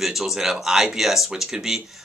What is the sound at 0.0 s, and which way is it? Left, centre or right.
Speech, centre.